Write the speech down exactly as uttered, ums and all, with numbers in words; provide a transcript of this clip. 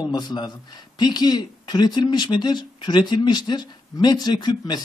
Olması lazım. Peki türetilmiş midir? Türetilmiştir. Metreküp mesela.